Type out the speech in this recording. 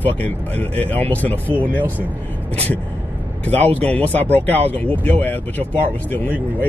Fucking almost in a full Nelson. Cause I was gonna, once I broke out, I was gonna whoop your ass, but your fart was still lingering.